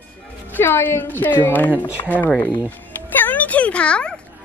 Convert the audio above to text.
Giant cherry. Giant cherry. They're only £2.